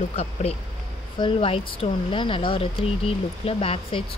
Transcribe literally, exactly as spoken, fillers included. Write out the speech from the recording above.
Look அப்படியே full white ஸ்டோனில் நல்லா ஒரு த்ரீ டி லுக்கில் பேக் சைட்.